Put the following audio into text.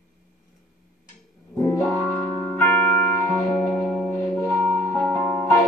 (no speech)